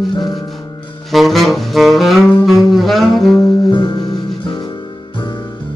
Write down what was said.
(no speech)